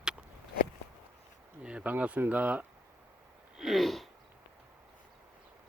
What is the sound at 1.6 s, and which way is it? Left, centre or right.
Speech, centre.